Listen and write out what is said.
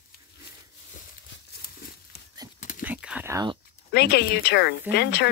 I got out. Make a U-turn, then turn.